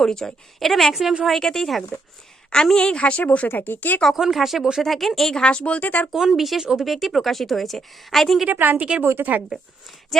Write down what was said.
পরিচয়, এটা ম্যাক্সিমাম সহায়িকাতেই থাকবে। আমি এই ঘাসে বসে থাকি, কে কখন ঘাসে বসে থাকেন, এই ঘাস বলতে তার কোন বিশেষ অভিব্যক্তি প্রকাশিত হয়েছে? I think এটা প্রান্তিকের বইতে থাকবে।